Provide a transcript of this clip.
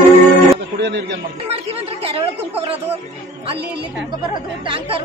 ಕುಡಿಯೋ ನೀರಿಗೆ ಏನ್ ಮಾಡ್ತೀವಿ? ಮಾಡ್ತೀವಿ ಅಂದ್ರೆ ಕೆರೆ ಒಳಗೆ ತುಂಬ್ಕೊಬರೋದು, ಅಲ್ಲಿ ಇಲ್ಲಿ ತುಂಬ್ಕೊಬರೋದು, ಟ್ಯಾಂಕರ್.